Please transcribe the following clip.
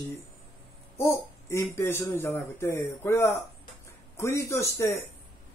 を隠蔽するんじゃなくて、これは国として。